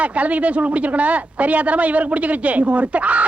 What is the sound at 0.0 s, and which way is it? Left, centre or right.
Speech, right.